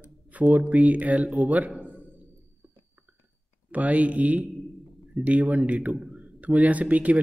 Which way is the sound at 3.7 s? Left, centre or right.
Right.